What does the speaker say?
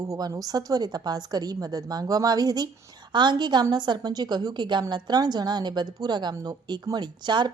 હોવાનું સત્વરે તપાસ કરી મદદ માંગવામાં આવી હતી. આ અંગે ગામના સરપંચે કહ્યું કે ગામના 3 જણા અને બદપુરા ગામનો એક મળી 4.